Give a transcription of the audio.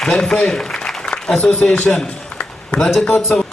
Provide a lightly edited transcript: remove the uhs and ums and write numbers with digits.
Welfare Association రజతోత్సవ.